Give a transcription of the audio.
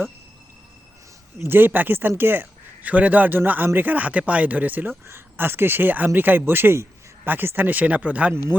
যেই পাকিস্তানকে সরে দেওয়ার জন্য আমেরিকার হাতে পায়ে ধরেছিল, আজকে সেই আমেরিকায় বসেই পাকিস্তানের সেনাপ্রধান।